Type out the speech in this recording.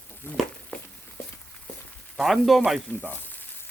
간도 맛있습니다.